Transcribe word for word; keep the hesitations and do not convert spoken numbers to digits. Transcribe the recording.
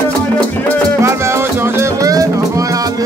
Mal fait au changer, oui, avant y aller.